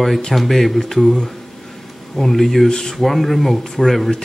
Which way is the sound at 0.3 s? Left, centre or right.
Centre.